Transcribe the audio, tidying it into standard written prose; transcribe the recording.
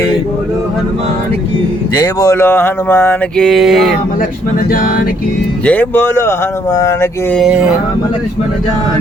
బోలో హనుమాన్ కి. జై బోలో హనుమాన్ కి. రామ లక్ష్మణ జానకి. జై బోలో హనుమాన్ కి. రామ లక్ష్మణ.